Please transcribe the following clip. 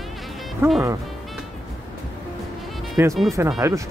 Ich bin jetzt ungefähr eine halbe